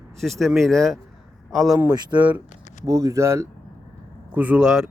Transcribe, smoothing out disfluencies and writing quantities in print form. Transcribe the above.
Sistemiyle alınmıştır bu güzel kuzular.